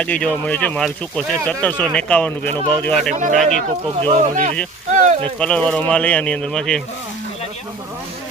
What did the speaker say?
ડાગી જોવા મળે છે. માલ સૂકો છે. 1751 રૂપિયાનો ભાવ છે. આ ટાઈપનું ડાગી કોક કોક જોવા મળી રહ્યું છે અને કલરવાળો માલ આની અંદરમાં છે.